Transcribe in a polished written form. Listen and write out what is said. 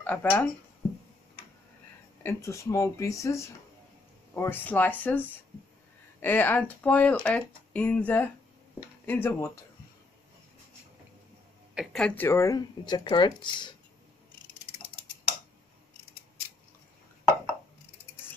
A pan into small pieces or slices and boil it in the water. I cut the orange, the carrots.